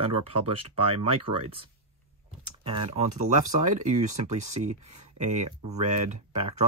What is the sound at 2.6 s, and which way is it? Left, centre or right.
Speech, centre.